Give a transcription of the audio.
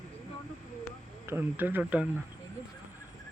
Ton ton ton.